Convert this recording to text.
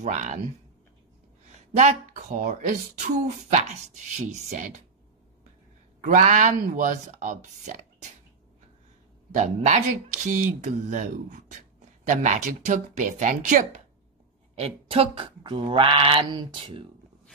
Gran. "That car is too fast," she said. Gran was upset. The magic key glowed. The magic took Biff and Chip. It took Gran too.